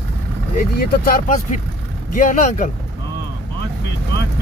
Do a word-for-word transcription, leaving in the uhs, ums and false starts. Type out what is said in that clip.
ये, ये तो चार पाँच फीट गया ना अंकल? हाँ, पाँच फीट, पाँच।